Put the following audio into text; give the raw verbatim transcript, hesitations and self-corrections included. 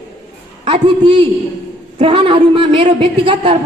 अतिथि ग्रहणहरूमा मेरो व्यक्तिगत तर्फ।